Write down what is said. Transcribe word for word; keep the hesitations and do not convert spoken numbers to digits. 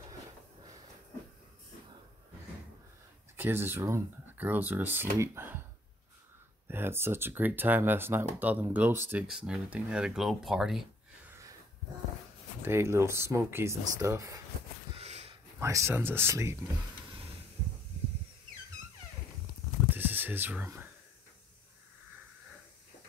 The kids' room, the girls are asleep. They had such a great time last night with all them glow sticks and everything. They had a glow party. They ate little smokies and stuff. My son's asleep. But this is his room.